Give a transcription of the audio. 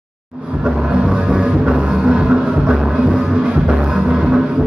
(no speech)